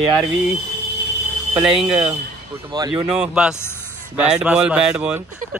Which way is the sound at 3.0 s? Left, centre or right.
Centre.